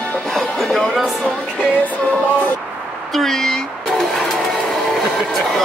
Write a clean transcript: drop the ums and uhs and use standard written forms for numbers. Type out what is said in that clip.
Yo, that's so canceled. 3.